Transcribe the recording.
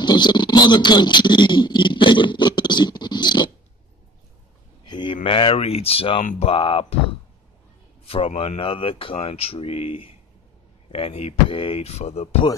From some other country. He paid for the pussy. So he married some bop from another country, and he paid for the pussy.